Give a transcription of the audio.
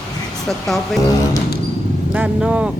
สต็อปไว้ ด้านนอก